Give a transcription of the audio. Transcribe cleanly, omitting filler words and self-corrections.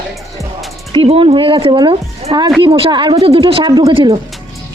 কি বোন হয়ে গেছে বলো, আর কি মশা। আর বছর দুটো সাপ ঢুকেছিল।